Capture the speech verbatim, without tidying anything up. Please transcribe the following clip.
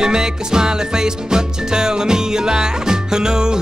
You make a smiley face, but you're telling me a lie. I know.